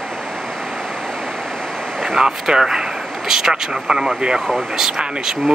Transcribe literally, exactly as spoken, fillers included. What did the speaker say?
And after the destruction of Panama Viejo, the Spanish moved.